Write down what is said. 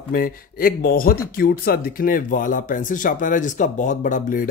में एक बहुत ही क्यूट सा दिखने वाला पेंसिल शार्पनर है जिसका बहुत बड़ा ब्लेड।